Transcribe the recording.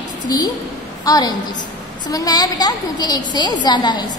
3 oranges. समझ में आया बेटा, क्योंकि एक से ज्यादा है।